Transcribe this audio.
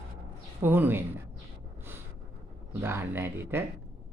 පුහුණු වෙන්න. උදාහරණ හැටියට.